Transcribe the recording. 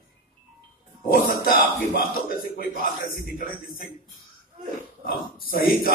हो सकता है आपकी बातों में से कोई बात ऐसी निकले जिससे हम सही।